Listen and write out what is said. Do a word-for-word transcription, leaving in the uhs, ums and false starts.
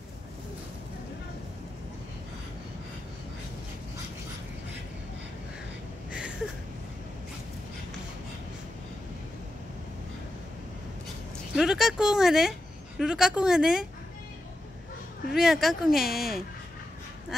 루루 까꿍하네. 루루 까꿍하네. 루루야 까꿍해.